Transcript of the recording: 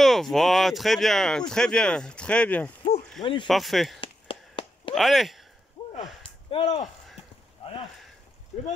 Voilà, très bien, très bien, très bien. Magnifique. Parfait. Allez. Et alors?